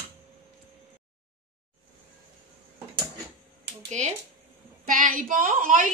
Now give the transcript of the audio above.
Okay, இப்போ oil.